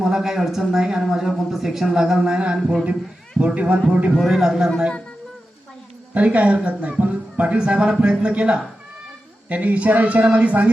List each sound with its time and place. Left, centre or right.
0.0 s speech: centre
4.1 s speech: centre
6.1 s speech: right